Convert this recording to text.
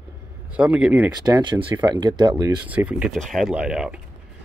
So I'm gonna get me an extension, see if I can get that loose, and see if we can get this headlight out.